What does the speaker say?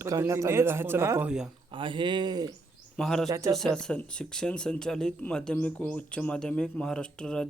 काढण्यात आलेला आहे. चला पाहूया. आहे. महाराष्ट्र शासन शिक्षण संचालित माध्यमिक व उच्च माध्यमिक महाराष्ट्र राज्य.